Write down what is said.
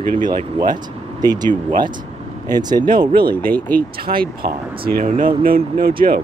Going to be like, what? They do what? And said, no, really, they ate Tide Pods. You know, no joke.